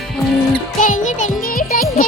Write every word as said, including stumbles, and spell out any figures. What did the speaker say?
Thank you, thank you, thank you.